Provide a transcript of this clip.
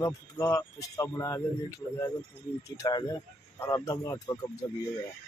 Foot का पुश्ता बनाया गया, गेट लगाया गया, पूरी ऊंची उठाया गया और आधा घाट पर कब्जा किया गया।